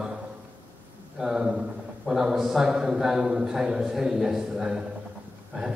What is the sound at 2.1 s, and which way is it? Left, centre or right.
A man's voice, centre.